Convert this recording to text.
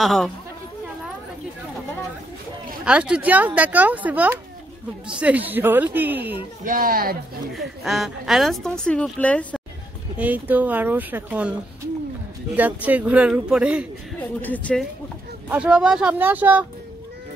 Alors je te tiens, d'accord, c'est bon? C'est joli. Un instant, s'il vous plaît. এই তো আরশ এখন যাচ্ছে, ঘোড়ার উপরে উঠেছে। আসো বাবা, সামনে আসো।